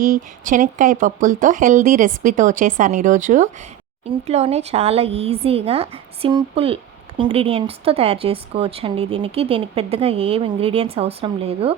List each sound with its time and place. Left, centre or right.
0.0 s speech: right